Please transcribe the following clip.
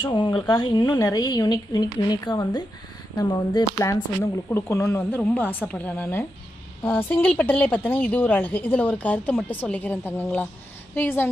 உங்களுக்காக இன்னும் நிறைய யூனிக்காக வந்து நம்ம வந்து பிளான்ஸ் வந்து உங்களுக்கு கொடுக்கணும்னு வந்து ரொம்ப ஆசைப்பட்றேன் நான். சிங்கிள் பெட்டலே பார்த்தீங்கன்னா இது ஒரு அழகு. இதில் ஒரு கருத்து மட்டும் சொல்லிக்கிறேன் தங்கங்களா. ரீசெண்டாக.